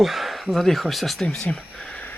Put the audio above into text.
Задихався з тим всім.